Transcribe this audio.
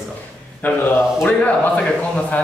だから俺がまさかこんな3